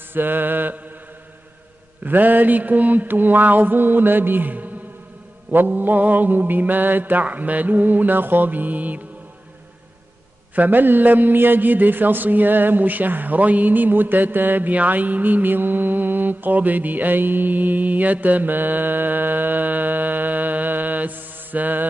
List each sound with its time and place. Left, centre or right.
0.1 s a man's voice: right
2.0 s a man's voice: right
10.5 s a man's voice: right